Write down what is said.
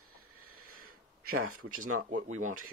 shaft, which is not what we want here.